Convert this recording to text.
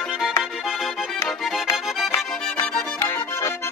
(no speech)